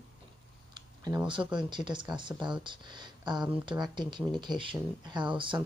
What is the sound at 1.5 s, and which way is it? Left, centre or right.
Speech, centre.